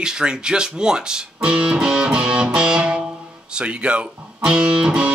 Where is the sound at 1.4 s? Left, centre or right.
Right.